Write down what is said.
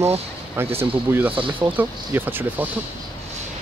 Anche se è un po' buio da fare le foto, io faccio le foto.